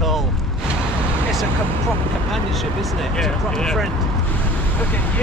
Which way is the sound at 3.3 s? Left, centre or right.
Centre.